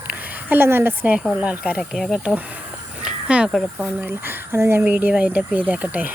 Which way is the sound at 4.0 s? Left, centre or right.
Right.